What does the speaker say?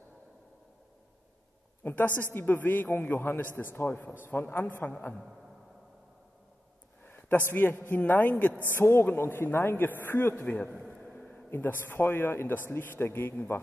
Und das ist die Bewegung Johannes des Täufers von Anfang an. Dass wir hineingezogen und hineingeführt werden in das Feuer, in das Licht der Gegenwart.